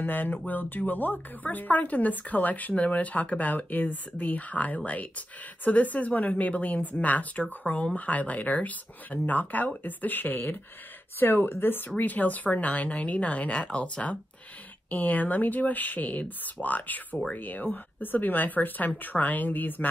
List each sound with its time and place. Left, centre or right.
0.0 s a woman's voice: left